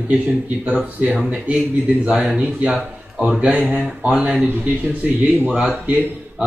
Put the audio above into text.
Education की तरफ से हमने एक भी दिन ज़ाया नहीं किया और गए हैं। ऑनलाइन एजुकेशन से यही मुराद के।